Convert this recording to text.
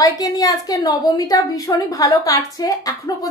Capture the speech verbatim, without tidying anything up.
সবাইকে নিয়ে আজকে নবমীটা ভীষণই ভালো কাটছে এখনো।